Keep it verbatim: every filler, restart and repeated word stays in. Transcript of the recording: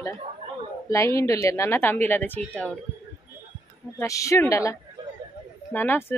Line ಉಲ್ಲೆರ್ ನನ್ನ ತಂಬಿಲದ ಚೀಟ ಅವಡು ರಶ್ ಉಂಡಲ್ಲ. ನನ್ನ.